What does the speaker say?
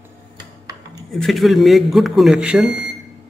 If it will make good connection,